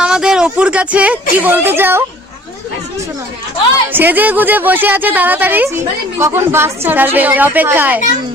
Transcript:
আমাদের অপুর কাছে কি বলতে চাও? সেজে গুজে বসে আছে, তাড়াতাড়ি কখন বাস ছাড়বে অপেক্ষায়।